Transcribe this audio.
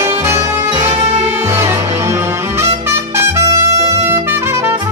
(no speech)